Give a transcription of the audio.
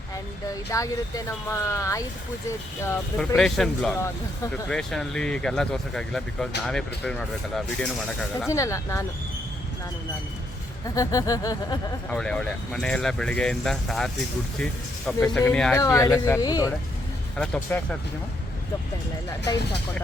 And ಇದಾಗಿರುತ್ತೆ ನಮ್ಮ ಆಯುಧ ಪೂಜೆ. Preparation vlog. ಪ್ರಿಪ್ರೇಷನಲ್ಲಿ ಈಗೆಲ್ಲ ತೋರ್ಸೋಕ್ಕಾಗಿಲ್ಲ, because ನಾವೇ ಪ್ರಿಪೇರ್ ಮಾಡಬೇಕಲ್ಲ, ವೀಡಿಯೋನು ಮಾಡೋಕ್ಕಾಗಲ್ಲ. ಸಚಿನ್ ಅಲ್ಲ, ನಾನು ನಾನು ನಾನು. ಅವಳೆ ಅವಳೆ ಮನೆಯೆಲ್ಲ ಬೆಳಿಗ್ಗೆಯಿಂದ ಸಾರಿಸಿ, ಗುಡಿಸಿ, ತೊಪ್ಪೆ ಸಗಣಿ ಹಾಕಿ ಎಲ್ಲ ಸಾರಿಸ್ಬಿಟ್ಟವಳೆ. ಅಲ್ಲ, ತೊಪ್ಪೆ ಹಾಕಿ ಸಾರ್ಸಿದೀಮ? ತಪ್ಪ ಇಲ್ಲ ಇಲ್ಲ, ಟೈಲ್ಸ್ ಹಾಕೊಂಡು.